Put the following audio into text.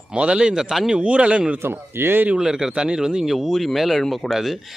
முதல்ல இந்த தண்ணி ஊறலை நிறுத்தணும். ஏரி உள்ளே இருக்கிற தண்ணீர் வந்து இங்கே ஊறி மேலே எழும்பக்கூடாது.